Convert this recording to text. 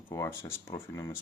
Спілкувався з профільними.